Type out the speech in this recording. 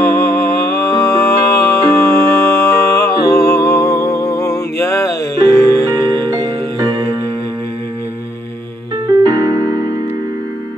Yeah.